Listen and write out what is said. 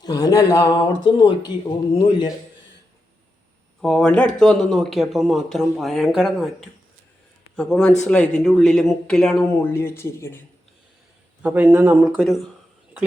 ഞാൻ എല്ലായിടത്തും നോക്കി, ഒന്നുമില്ല. ഓവന്റെ അടുത്ത് വന്ന് നോക്കിയപ്പോൾ മാത്രം ഭയങ്കര നാറ്റം. അപ്പോൾ മനസ്സിലായി ഇതിന്റെ ഉള്ളിൽ മുക്കിലാണോ മുള്ളി വെച്ചിരിക്കണേ. അപ്പോൾ ഇന്ന് നമ്മൾക്കൊരു.